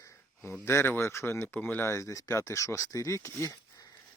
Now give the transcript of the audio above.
От дерево, якщо я не помиляюсь, десь 5-6 рік і.